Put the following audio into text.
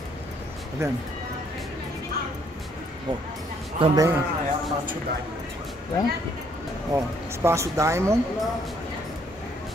Tá vendo? Ó, também. Ah, é a Pátio Diamond. É? Ó, Espaço Diamond.